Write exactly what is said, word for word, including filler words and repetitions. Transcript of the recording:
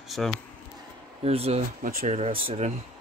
So here's uh, my chair that I sit in.